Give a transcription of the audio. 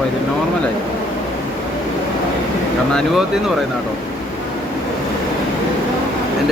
നോർമലായി. കാരണം അനുഭവത്തിൽ നിന്ന് പറയുന്ന കേട്ടോ. എന്റെ.